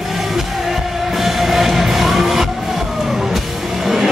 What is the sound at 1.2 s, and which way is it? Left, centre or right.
Music, centre.